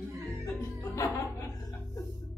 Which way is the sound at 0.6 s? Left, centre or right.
Left.